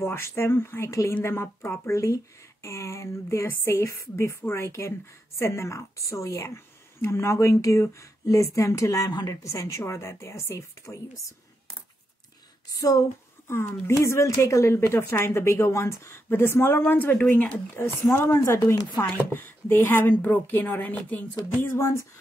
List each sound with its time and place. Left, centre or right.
0.0 s speech: left
0.8 s a woman's voice: left
1.2 s a woman's voice: left
12.7 s speech: left
13.5 s speech: left
17.2 s speech: left
18.1 s speech: left